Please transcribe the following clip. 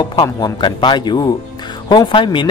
ၽွမ်ႉႁူမ်ႈၵၼ်ပႃးယူႇ။ ႁူင်းၾႆးမိၼ်ၼႆႉ